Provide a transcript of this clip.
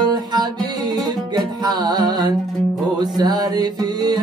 الحبيب قد حان، هو ساري في.